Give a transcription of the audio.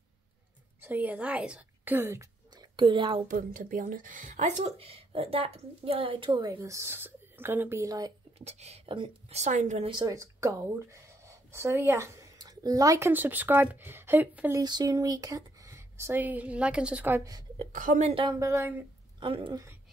So yeah, that is a good, good album, to be honest. I thought that Yaya Toure was gonna be like signed when I saw it's gold. So yeah, like and subscribe. Hopefully soon we can. So like and subscribe, comment down below.